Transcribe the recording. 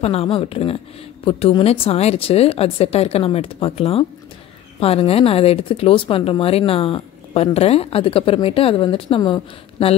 பண்ணாமல் விட்டுருங்க. இப்போ 2 மினிட்ஸ் ஆயிடுச்சு. அது செட் ஆயிருக்கா நம்ம எடுத்து பார்க்கலாம். பாருங்கள், நான் இதை எடுத்து க்ளோஸ் பண்ணுற மாதிரி நான் பண்ணுறேன். அதுக்கப்புறமேட்டு அது வந்துட்டு நம்ம நல்லா.